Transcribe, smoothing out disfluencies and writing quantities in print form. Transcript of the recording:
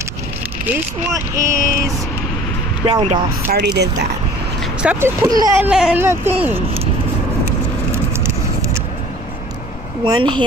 This one is round off. I already did that. Stop just putting that in the thing. One hand.